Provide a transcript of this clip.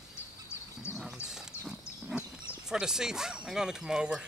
And for the seat, I'm going to come over.